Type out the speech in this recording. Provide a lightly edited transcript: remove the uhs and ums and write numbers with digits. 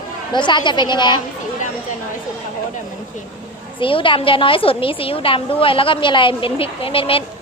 รสชาติจะเป็นยังไง ซีอิ๊วดำจะน้อยสุดค่ะเพราะว่าแต่มันเค็ม ซีอิ๊วดำจะน้อยสุดมีซีอิ๊วดำด้วย แล้วก็มีอะไรเป็นพริกเม็ดเม็ด